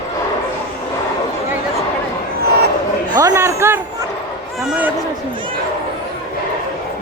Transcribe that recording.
हो नारकर, थांबा, हे बघा शिंदे.